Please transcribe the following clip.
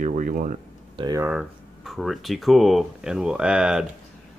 Here where you want it. They are pretty cool, and we'll add